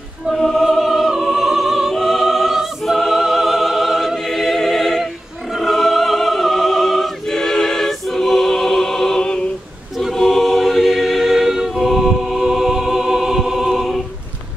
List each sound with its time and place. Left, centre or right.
0.4 s music: centre
5.6 s opera: centre
9.9 s choir: centre